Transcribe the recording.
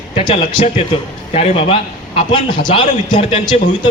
त्याच्या लक्षात येतं की अरे बाबा, आपण हजारो विद्यार्थ्यांचे भवितव्य.